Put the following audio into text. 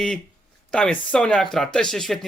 Tam jest Sonia, która też się świetnie